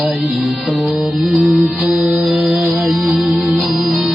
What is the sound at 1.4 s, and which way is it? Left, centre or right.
Music, right.